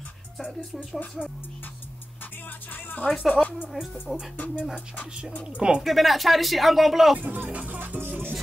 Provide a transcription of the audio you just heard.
Tap this switch one time. Ice the O, ice the O. You better not try this shit. Come on. You better not try this shit. I'm gonna blow.